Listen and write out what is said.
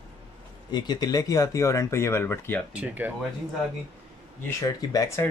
एक ये तिल्ले की आती है और एंड पे ये वेलवेट की आती है। ठीक है। दो एजिंग्स आ गई। ये शर्ट की बैक साइड।